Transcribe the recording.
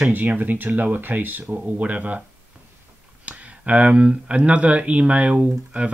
Changing everything to lowercase or whatever. Another email